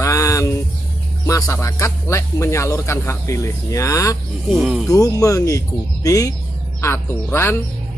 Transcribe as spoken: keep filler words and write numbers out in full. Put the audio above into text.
Masyarakat lek menyalurkan hak pilihnya kudu mengikuti aturan.